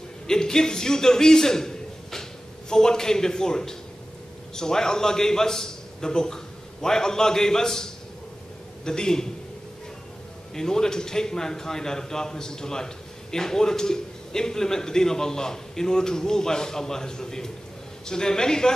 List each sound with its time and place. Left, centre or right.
0.3 s a man's voice: centre
10.5 s a man's voice: centre